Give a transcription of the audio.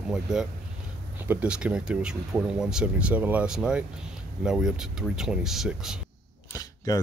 Like that. But disconnected was reporting 177 last night. Now we up to 326. Guys.